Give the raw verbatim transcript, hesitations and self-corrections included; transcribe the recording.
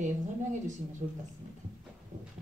대해서 설명해 주시면 좋을 것 같습니다.